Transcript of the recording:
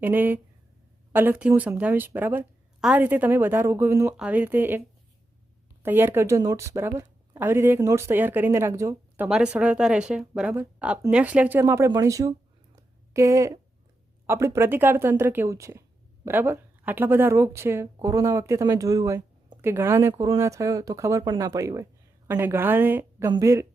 એને અલગથી હું સમજાવીશ, બરાબર? આ રીતે તમે બધા રોગોનું આવી રીતે એક તૈયાર કરજો નોટ્સ, બરાબર? આવી રીતે એક નોટ્સ તૈયાર કરીને રાખજો, તમારે સરળતા રહેશે, બરાબર? આ નેક્સ્ટ લેક્ચરમાં આપણે ભણીશું કે આપણું પ્રતિકાર તંત્ર કેવું છે, બરાબર? આટલા બધા રોગ છે, કોરોના વખતે તમે જોયું હોય કે ઘણાને કોરોના થયો તો ખબર પણ ના પડી હોય અને ઘણાને ગંભીર.